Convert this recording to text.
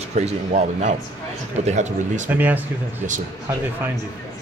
Crazy and wilding out, but they had to release me. Let me ask you this. Yes, sir. How did they find you?